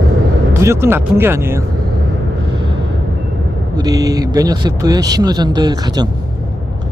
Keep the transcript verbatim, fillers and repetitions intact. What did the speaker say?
무조건 나쁜 게 아니에요. 우리 면역세포의 신호 전달 과정.